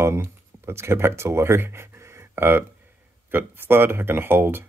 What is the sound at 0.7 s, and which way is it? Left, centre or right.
Speech, right.